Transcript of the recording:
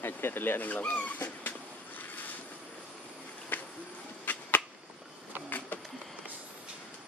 ហើយធាក់ទម្លាក់នឹងឡង។